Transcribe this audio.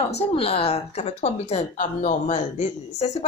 Sé moun-la ka fè twòp biten abnòmal. Sé pa